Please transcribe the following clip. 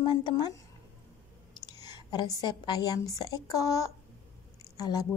Teman-teman, resep ayam seekor ala.